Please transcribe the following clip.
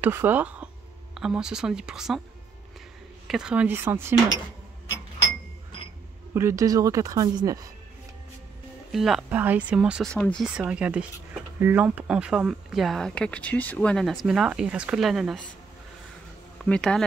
Photophore à moins 70%, 90 centimes ou le 2,99 €. Là, pareil, c'est moins 70, regardez. Lampe en forme, il y a cactus ou ananas. Mais là, il reste que de l'ananas. Métal.